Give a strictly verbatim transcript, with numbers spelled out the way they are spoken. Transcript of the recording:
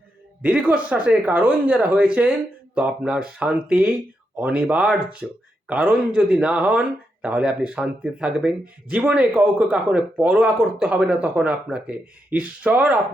দীর্ঘশ্বাসের কারণ যারা হয়েছেন, তো আপনার শান্তি অনিবার্য। কারণ যদি না হন, তাহলে আপনি শান্তিতে থাকবেন। জীবনে কাউকে কখনো পরোয়া করতে হবে না তখন আপনাকে। ঈশ্বর।